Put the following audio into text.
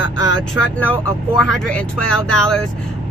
A truck note of $412.